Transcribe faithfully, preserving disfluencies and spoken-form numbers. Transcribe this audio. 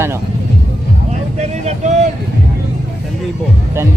Ano? Isang libo. San